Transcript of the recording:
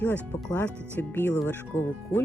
Хотілося покласти цю білу вершкову кульку.